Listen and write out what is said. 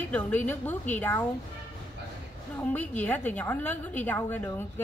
Biết đường đi nước bước gì đâu, nó không biết gì hết, từ nhỏ đến lớn cứ đi đâu ra đường.